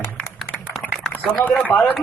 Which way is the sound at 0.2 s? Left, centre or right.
Centre.